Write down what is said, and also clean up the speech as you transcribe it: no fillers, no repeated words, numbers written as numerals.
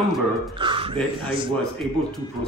Number that I was able to